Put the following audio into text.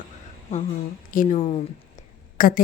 ಏನು ಕತೆ.